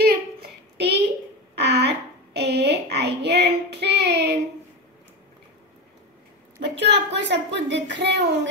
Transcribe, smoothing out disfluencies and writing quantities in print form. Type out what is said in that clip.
Ship. TRAIN train. बच्चों, आपको सब कुछ दिख रहे होंगे।